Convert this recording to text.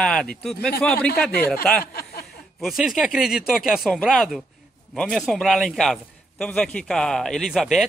E tudo, mas foi uma brincadeira, tá? Vocês que acreditou que é assombrado, vão me assombrar lá em casa. Estamos aqui com a Elizabeth.